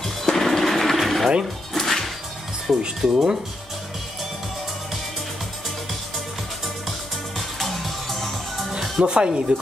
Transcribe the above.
Tutaj. Spójrz tu. No fajniej.